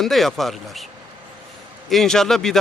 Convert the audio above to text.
De yaparlar. İnşallah bir.